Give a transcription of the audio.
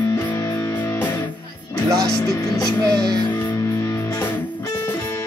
Plastik und Schmäh.